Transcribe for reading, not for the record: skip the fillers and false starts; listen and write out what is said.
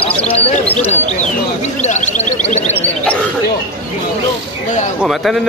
10000 درهم بالله 10000 درهم. المهم عطينا.